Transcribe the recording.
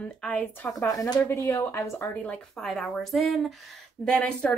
I talk about in another video, I was already like 5 hours in. Then I started